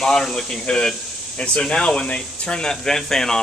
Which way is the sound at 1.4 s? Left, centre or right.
Left.